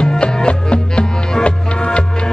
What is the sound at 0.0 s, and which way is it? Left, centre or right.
Music, left.